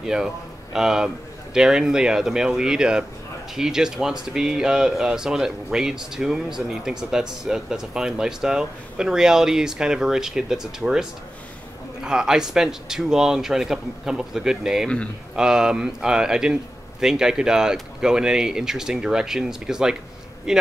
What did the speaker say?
You know, Darren, the male lead, he just wants to be someone that raids tombs, and he thinks that that's a fine lifestyle. But in reality, he's kind of a rich kid that's a tourist. I spent too long trying to come up with a good name. I didn't think I could go in any interesting directions because, like,